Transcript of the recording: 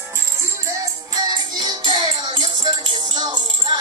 You let it drag you down, you turn your soul.